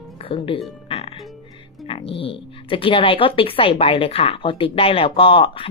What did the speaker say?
เครื่องดื่ม นี่จะกินอะไรก็ติ๊กใส่ใบเลยค่ะ พอติ๊กได้แล้วก็